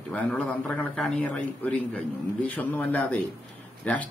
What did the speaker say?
അതിനുള്ള തന്ത്രങ്ങളൊക്കെ അണിയറയിൽ ഒരുങ്ങിക്കഴിഞ്ഞു. നിതീഷ് ഒന്നുമല്ലാതെ.